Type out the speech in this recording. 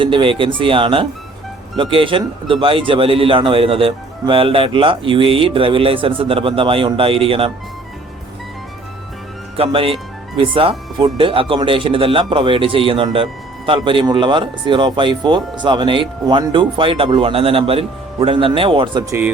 വേക്കൻസിയാണ്. Location Dubai ജബൽ അലിയിലാണ് വരുന്നത്. Valid ആയിട്ടുള്ള UAE driving licence നിർബന്ധമായി ഉണ്ടായിരിക്കണം. Company visa, food, accommodation ഇതെല്ലാം പ്രൊവൈഡ് ചെയ്യുന്നുണ്ട്. താല്പര്യമുള്ളവർ 0547812511 എന്ന നമ്പറിൽ ഉടൻ തന്നെ വാട്സപ്പ് ചെയ്യുക.